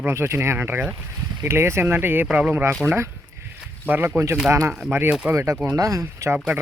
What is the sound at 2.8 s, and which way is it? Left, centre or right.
Speech, right.